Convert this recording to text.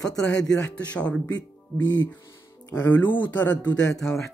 الفترة هذه راح تشعر بعلو تردداتها وراح.